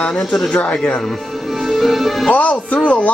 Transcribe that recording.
Into the dragon. Oh, through the